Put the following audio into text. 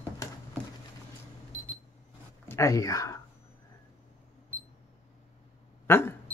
哎呀，啊。